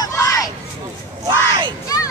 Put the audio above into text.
White! White!